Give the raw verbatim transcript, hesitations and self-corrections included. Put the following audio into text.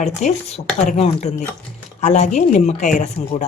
పడితే సూపర్గా ఉంటుంది. అలాగే నిమ్మకాయ రసం కూడా.